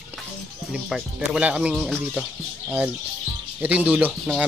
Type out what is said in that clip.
Yung part. Pero wala kaming ano dito. Ito yung dulo ng